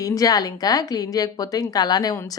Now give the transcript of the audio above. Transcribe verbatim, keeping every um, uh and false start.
Clean చేయాలి. ఇంకా clean చేయకపోతే ఇంకా అలానే ఉంచ.